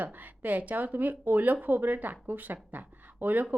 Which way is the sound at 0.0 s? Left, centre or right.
Right.